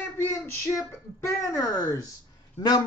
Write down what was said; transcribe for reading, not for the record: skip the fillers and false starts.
Championship Banners, number